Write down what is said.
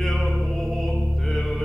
Puhuttelee.